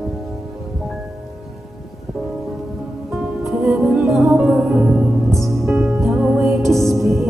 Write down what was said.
There were no words, no way to speak.